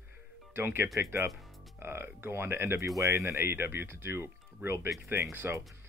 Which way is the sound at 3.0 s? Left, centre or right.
Right.